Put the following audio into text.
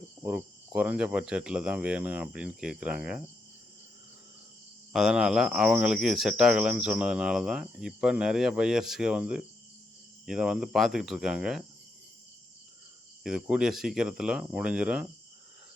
ஒரு குறைஞ்ச பட்ஜெட்டில் தான் வேணும் அப்படின்னு கேட்குறாங்க. அதனால் அவங்களுக்கு இது செட் ஆகலைன்னு சொன்னதுனால தான் இப்போ நிறைய பையர்ஸுக்கு வந்து இதை வந்து பார்த்துக்கிட்டு இருக்காங்க. இது கூடிய சீக்கிரத்தில் முடிஞ்சிடும்.